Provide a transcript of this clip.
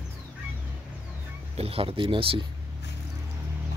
El jardín así.